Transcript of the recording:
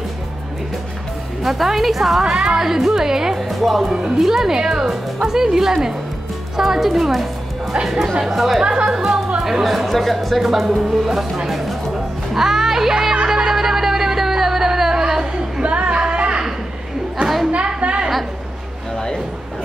Nggak tahu ini salah judul ya kayaknya. Dilan ya? Pasti ini Dilan ya? Salah judul, Mas. Salah ya? Mas, pulang, pulang. Saya ke Bandung dulu lah. Ah iya, benar. Bye. Nyalain. Nathan. Nyalain.